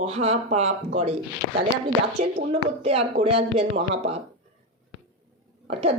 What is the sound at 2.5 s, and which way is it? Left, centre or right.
Speech, right.